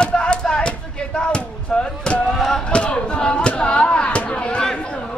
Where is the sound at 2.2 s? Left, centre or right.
Centre.